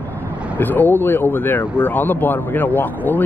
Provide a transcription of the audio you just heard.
It's all the way over there. We're on the bottom. We're gonna walk all the way